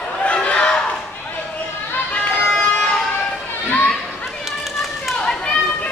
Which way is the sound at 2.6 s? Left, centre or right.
Left.